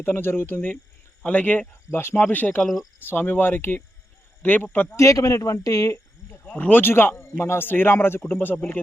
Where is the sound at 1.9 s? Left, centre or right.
Left.